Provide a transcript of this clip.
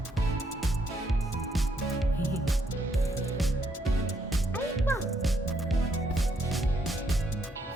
아, 이뻐.